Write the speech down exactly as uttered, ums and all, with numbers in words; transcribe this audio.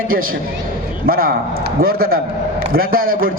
చేసిండు మన గోవర్ధన్ గ్రంథాలయ బోర్డు.